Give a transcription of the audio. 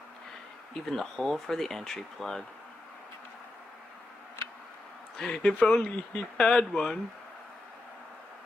Even the hole for the entry plug. If only he had one.